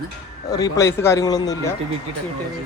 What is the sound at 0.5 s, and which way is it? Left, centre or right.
Speech, centre.